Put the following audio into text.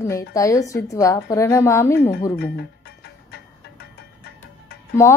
তয় শ্রিত্বা প্রণমামি মুহুর্মুহু।